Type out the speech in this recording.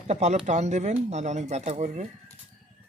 একটা পালক টান দেবেন, নাহলে অনেক ব্যথা করবে।